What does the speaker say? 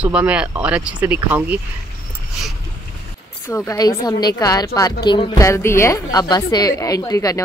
सुबह मैं और अच्छे से दिखाऊंगी। सो गाइस हमने कार पार्किंग कर दी है, अब बस से एंट्री करने।